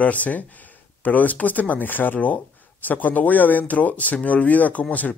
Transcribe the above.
Pero después de manejarlo, o sea, cuando voy adentro se me olvida cómo es el